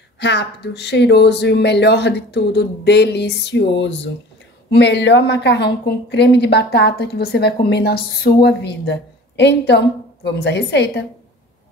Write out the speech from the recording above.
Rápido, cheiroso e o melhor de tudo, delicioso. O melhor macarrão com creme de batata que você vai comer na sua vida. Então, vamos à receita.